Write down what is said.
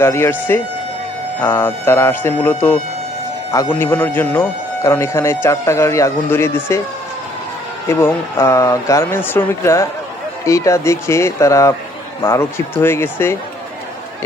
গাড়ি আসছে। তারা আসছে মূলত আগুন নিভানোর জন্য, কারণ এখানে চারটা গাড়ি আগুন ধরিয়ে দিছে এবং গার্মেন্টস শ্রমিকরা এইটা দেখে তারা আরও ক্ষিপ্ত হয়ে গেছে।